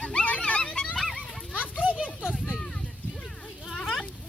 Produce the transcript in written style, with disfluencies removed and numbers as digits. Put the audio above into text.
А в кругу кто стоит?